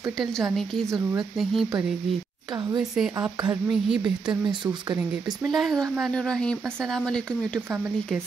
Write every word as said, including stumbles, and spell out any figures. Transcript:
Hospital जाने की ज़रूरत नहीं पड़ेगी। कहवे से आप घर में ही बेहतर महसूस करेंगे। बिस्मिल्लाहिर्रहमानिर्रहीम। अस्सलाम वालेकुम यूट्यूब फैमिली, कैसे।